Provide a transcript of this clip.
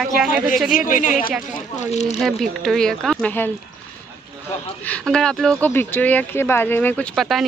क्या है, तो चलिए देखते हैं क्या क्या है। और ये है विक्टोरिया का महल। अगर आप लोगों को विक्टोरिया के बारे में कुछ पता नहीं।